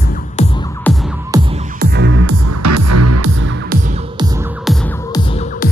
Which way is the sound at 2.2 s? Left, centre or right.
Right.